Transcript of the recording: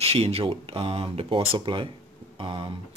Change out the power supply.